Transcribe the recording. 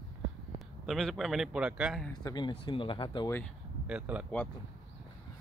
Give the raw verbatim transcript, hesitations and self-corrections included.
También se pueden venir por acá. Esta viene siendo la Hathaway. Allá está la cuatro.